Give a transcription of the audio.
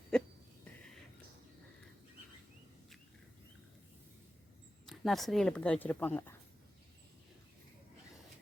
நர்சரியில் இப்படி தான் வச்சுருப்பாங்க.